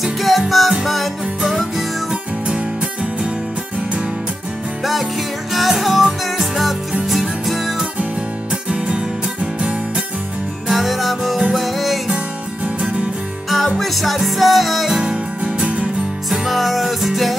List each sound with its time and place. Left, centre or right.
0.0 s music: centre
2.4 s music: right
5.5 s music: centre
8.7 s music: right
10.7 s music: centre
13.5 s music: centre
15.0 s music: right
16.3 s music: centre